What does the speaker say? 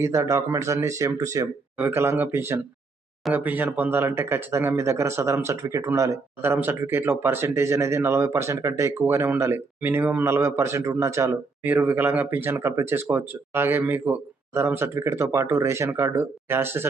మిగతా డాక్యుమెంట్స్ అన్ని same to same. వికలాంగ pension పొందాలంటే ఖచ్చితంగా మీ దగ్గర సదరం సర్టిఫికేట్ ఉండాలి. సదరం సర్టిఫికేట్ లో పర్సెంటేజ్ అనేది 40% కంటే ఎక్కువగానే ఉండాలి. మినిమం 40% ఉన్నా చాలు, మీరు వికలాంగ పింఛన్ అప్లై చేసుకోవచ్చు. అలాగే మీకు సదరం సర్టిఫికేట్ తో పాటు ration card, caste.